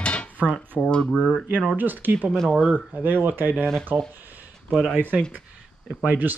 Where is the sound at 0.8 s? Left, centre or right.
Left.